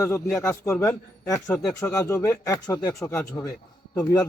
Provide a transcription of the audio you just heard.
নিয়ে কাজ করবেন, 100-তে 100 কাজ হবে, 100-তে 100 কাজ হবে। তো ভিউয়ার।